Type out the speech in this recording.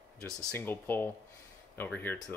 Just a single pole. Over here to the